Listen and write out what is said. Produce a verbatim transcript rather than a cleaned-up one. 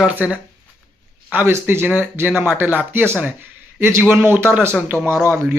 ને આ વસ્તી જેને જેના માટે લાગતી હશે ને, એ જીવનમાં ઉતાર લેશે ને, તો મારો આ વિડીયો.